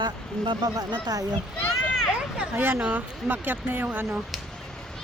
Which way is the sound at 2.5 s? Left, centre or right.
Right.